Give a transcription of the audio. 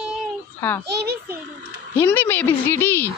हाँ। ABCD। Hindi में ABCD।